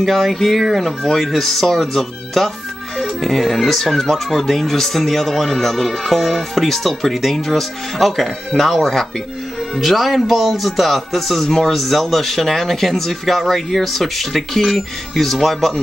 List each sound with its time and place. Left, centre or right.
0.0 s speech: centre